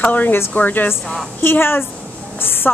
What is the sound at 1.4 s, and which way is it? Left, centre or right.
Speech, left.